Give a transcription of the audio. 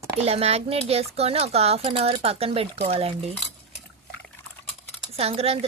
ఇలా మ్యాగ్నేట్ చేసుకొని ఒక half an hour పక్కన పెట్టుకోవాలండి. సంక్రాంతి.